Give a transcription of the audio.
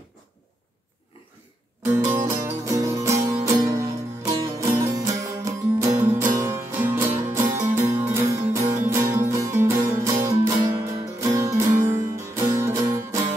(no speech)